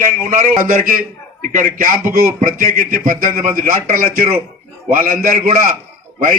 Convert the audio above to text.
ఉన్నారు. అందరికీ ఇక్కడ క్యాంపుకు ప్రత్యేకించి 18 మంది డాక్టర్లు వచ్చారు. వాళ్ళందరూ కూడా.